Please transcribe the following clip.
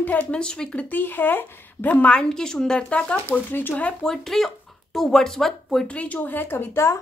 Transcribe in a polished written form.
है, मीन स्वीकृति है ब्रह्मांड की सुंदरता का। पोइट्री जो है, poetry to Wordsworth, poetry जो है कविता।